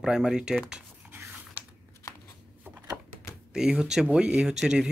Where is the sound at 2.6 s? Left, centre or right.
Right.